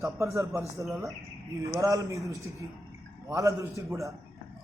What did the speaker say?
తప్పనిసరి పరిస్థితులలో ఈ వివరాలు మీ దృష్టికి, వాళ్ళ దృష్టికి కూడా.